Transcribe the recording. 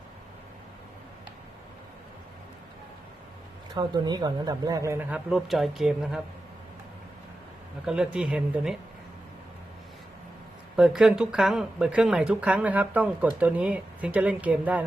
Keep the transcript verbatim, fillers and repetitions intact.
เข้าตัวนี้ก่อนอันดับแรกเลยนะครับ รูปจอยเกมนะครับ แล้วก็เลือกที่เฮนตัวนี้ เปิดเครื่องทุกครั้ง เปิดเครื่องใหม่ทุกครั้งนะครับ ต้องกดตัวนี้ถึงจะเล่นเกมได้